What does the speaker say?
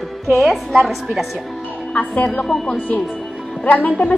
Que es la respiración. Hacerlo con conciencia. Realmente me